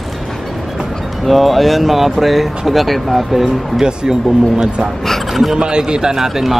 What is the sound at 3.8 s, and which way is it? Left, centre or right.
Speech, right.